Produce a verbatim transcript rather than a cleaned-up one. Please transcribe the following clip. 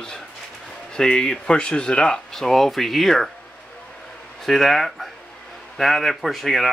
See, it pushes it up. So over here, see that? Now they're pushing it up.